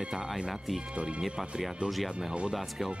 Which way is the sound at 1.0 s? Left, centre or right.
Right.